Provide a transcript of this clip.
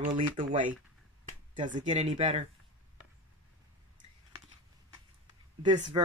Will lead the way. Does it get any better? This